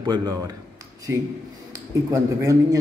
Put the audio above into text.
Pueblo ahora. Sí, y cuando veo niños.